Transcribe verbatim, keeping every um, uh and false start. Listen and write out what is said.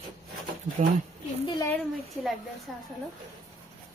పిండి లేదు మిర్చిలకు తెలుసా అసలు.